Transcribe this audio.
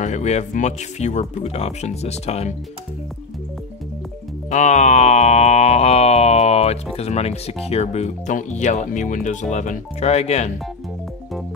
Alright, we have much fewer boot options this time. Oh, it's because I'm running Secure Boot. Don't yell at me, Windows 11. Try again.